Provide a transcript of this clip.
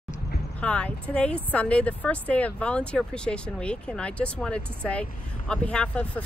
Hi, today is Sunday, the first day of Volunteer Appreciation Week, and I just wanted to say on behalf of